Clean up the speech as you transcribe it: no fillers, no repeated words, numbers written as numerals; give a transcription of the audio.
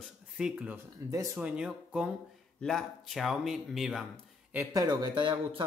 Ciclos de sueño con la Xiaomi Mi Band. Espero que te haya gustado.